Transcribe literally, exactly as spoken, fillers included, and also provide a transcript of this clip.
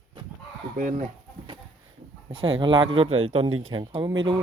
กูเป็นเนี่ย ไม่ใช่เขาลากรถไอ้ตอนดินแข็งเขาไม่รู้.